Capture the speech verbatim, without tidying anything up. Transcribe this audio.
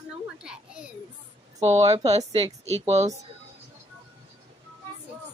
I don't know what that is. Four plus six equals? Six.